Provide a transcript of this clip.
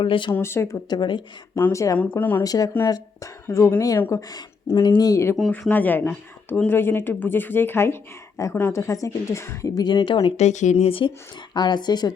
করলে সমস্যায় পড়তে পারে মানুষের। এমন কোনো মানুষের এখন আর রোগ নেই এরকম, মানে নেই এরকম শোনা যায় না। তো বন্ধুরা, ওই জন্য একটু বুঝে সুঝেই খাই। এখন অত খাচ্ছি, কিন্তু এই বিরিয়ানিটা অনেকটাই খেয়ে নিয়েছি। আর আছে।